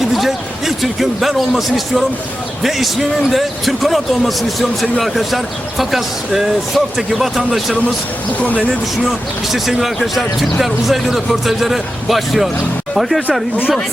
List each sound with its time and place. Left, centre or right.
0.0 s a sound: centre
2.6 s a man's voice: centre
9.0 s a man's voice: centre